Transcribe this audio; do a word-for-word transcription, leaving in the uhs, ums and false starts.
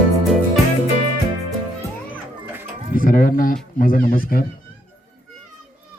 सर्वांना माझा नमस्कार.